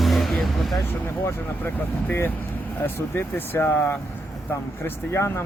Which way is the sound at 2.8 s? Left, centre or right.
Left.